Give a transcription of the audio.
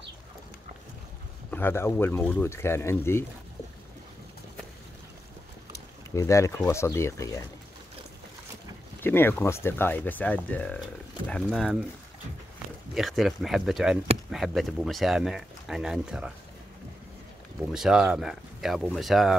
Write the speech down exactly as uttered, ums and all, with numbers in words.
هذا أول مولود كان عندي، لذلك هو صديقي يعني. جميعكم أصدقائي، بس عاد همام يختلف محبته عن محبة أبو مسامع عن عنترة. أبو مسامع يا أبو مسامع.